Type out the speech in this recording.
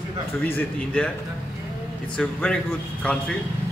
To visit India. It's a very good country.